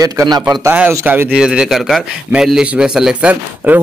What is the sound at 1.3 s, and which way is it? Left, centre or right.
Speech, centre.